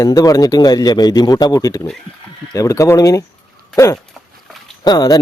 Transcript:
എന്ത് പറഞ്ഞിട്ടും കാര്യമില്ല, മെയ്തീൻ പൂട്ടാ പൂട്ടിട്ടിരിക്കണ്. എവിടുക്കാ പോണ മീന്? ആ.